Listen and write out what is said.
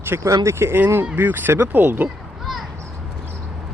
Çekmemdeki en büyük sebep oldu.